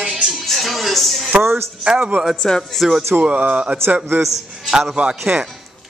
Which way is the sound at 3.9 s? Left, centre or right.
Right.